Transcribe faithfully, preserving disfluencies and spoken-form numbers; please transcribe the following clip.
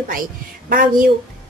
Vậy bao nhiêu?